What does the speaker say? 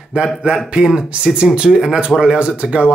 That pin sits into, and that's what allows it to go